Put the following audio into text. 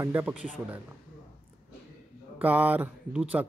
हंड्या पक्षी शोधायला. कार, दुचाकी.